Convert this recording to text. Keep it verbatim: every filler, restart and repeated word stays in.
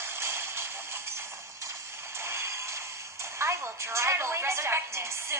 I will drive Turtle away the darkness. resurrecting soon.